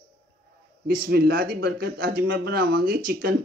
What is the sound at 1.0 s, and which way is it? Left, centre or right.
Speech, right.